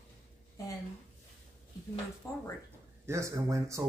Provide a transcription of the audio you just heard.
And you can move forward. Yes, and when so.